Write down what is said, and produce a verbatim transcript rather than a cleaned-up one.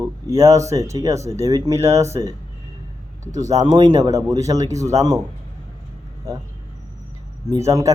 ইয়া আছে, ঠিক আছে, ডেভিড মিলার আছে। তুই তো জানোই না বেটা, বরিশালের কিছু জানো? হ্যাঁ, মিজান।